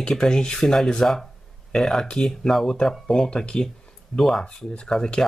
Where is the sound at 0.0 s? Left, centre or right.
Centre.